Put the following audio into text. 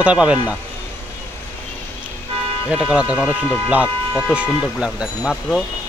কোথায় পাবেন না। এটা কালার দেখেন অনেক সুন্দর ব্ল্যাক, কত সুন্দর ব্ল্যাক দেখেন, মাত্র।